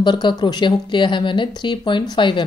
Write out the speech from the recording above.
Number का crochet hook लिया है मैंने 3.5 mm।